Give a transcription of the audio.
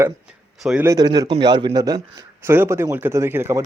So இதிலே தெரிஞ்சிருக்கும் யார் வின்னர்னு. ஸோ இதை பற்றி உங்களுக்கு தெரிஞ்ச கீழே கமெண்ட்.